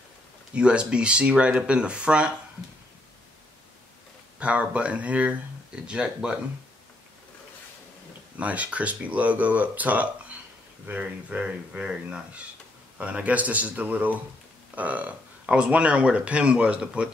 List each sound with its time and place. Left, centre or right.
0.6 s speech: centre
4.4 s speech: centre
8.4 s speech: centre